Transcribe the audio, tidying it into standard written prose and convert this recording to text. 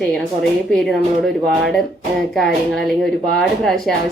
ചെയ്യണം. കുറേ പേര് നമ്മളോട് ഒരുപാട് കാര്യങ്ങൾ അല്ലെങ്കിൽ ഒരുപാട് പ്രാവശ്യം.